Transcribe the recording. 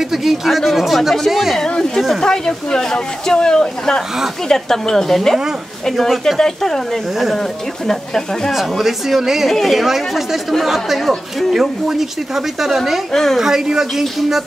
と元気が出るって言うんだもんね。私もね、ちょっと体力不調な時だったものでね、いただいたらね、良くなったから。そうですよね。電話よこした人もあったよ。旅行に来て食べたらね、帰りは元気になっ